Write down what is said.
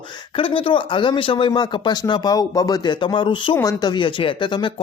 ખેડૂત મિત્રો, આગામી સમયમાં કપાસના ભાવ બાબતે તમારું શું મંતવ્ય છે તે તમે